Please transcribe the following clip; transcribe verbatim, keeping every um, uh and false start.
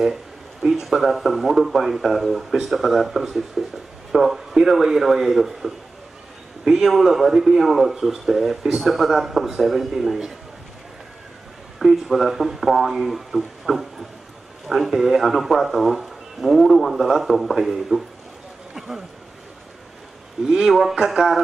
పీచు పదార్థం మూడు పాయింట్ ఆరు, పిష్ట పదార్థం sixty seven. So ఇరవై ఇరవై ఐదు వస్తుంది. బియ్యంలో, వరి బియ్యంలో చూస్తే పిష్ట పదార్థం సెవెంటీ నైన్, పీచు పదార్థం point two two, అంటే అనుపాతం మూడు వందల తొంభై ఐదు. ఈ ఒక్క కారణం.